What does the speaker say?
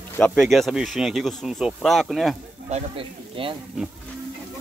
Já peguei essa bichinha aqui, que eu não sou fraco, né? Pega peixe pequeno.